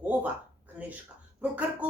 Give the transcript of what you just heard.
Кова книжка про.